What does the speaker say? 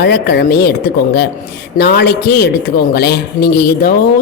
வியாழக்கிழமையே எடுத்துக்கோங்க, நாளைக்கே எடுத்துக்கோங்களேன். நீங்கள் ஏதாவது